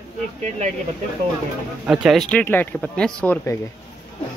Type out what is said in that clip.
Street light के पत्ते 100 रुपये। अच्छा, स्ट्रीट लाइट के पत्ते हैं 100 रुपये के।